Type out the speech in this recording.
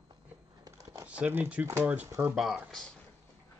72 cards per box.